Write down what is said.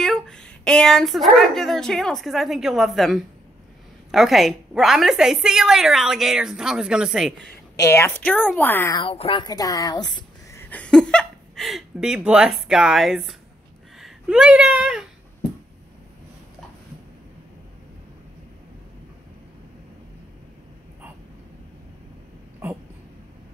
And subscribe to their channels because I think you'll love them. Okay, well, I'm going to say, see you later, alligators. And Tonka's going to say, after a while, crocodiles. Be blessed, guys. Later. Oh.